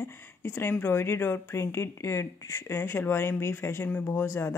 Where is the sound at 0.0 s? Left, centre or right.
Left.